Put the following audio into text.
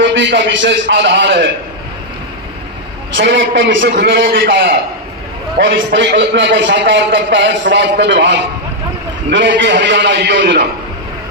मोदी का विशेष आधार है सर्वोत्तम सुख निरोगी काया, और इस परिकल्पना को साकार करता है स्वास्थ्य विभाग निरोगी हरियाणा योजना।